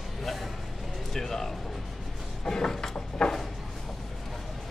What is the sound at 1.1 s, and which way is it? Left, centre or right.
Speech, centre.